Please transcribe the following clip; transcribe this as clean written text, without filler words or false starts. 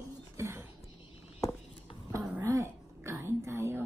Alright, kain tayo.